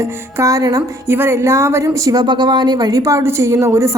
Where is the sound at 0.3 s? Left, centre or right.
Right.